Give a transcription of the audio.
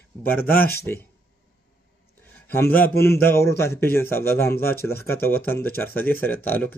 برداشت دی. حمزه په نوم دغه ورور تاسو پېژنئ، صاحبزاده حمزه چې د ښکته وطن د چارسدې سره تعلق.